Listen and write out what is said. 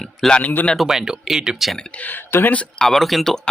Learning Duniya 2.0 YouTube channel. তো friends, আবারও কিন্তু।